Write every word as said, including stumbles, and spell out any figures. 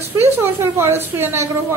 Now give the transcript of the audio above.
Social forestry and agro.